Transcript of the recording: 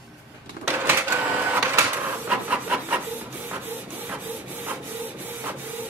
(no speech)